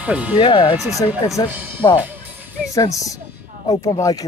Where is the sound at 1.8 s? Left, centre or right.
Left.